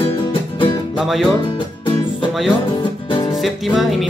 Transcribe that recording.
La mayor, sol mayor, si séptima y mi.